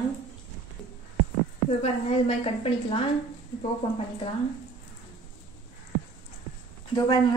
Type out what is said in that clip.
இது பாருங்க, இது மாதிரி கட் பண்ணிக்கலாம். இப்போ ஓப்பன் பண்ணிக்கலாம். இதோ பாருங்க.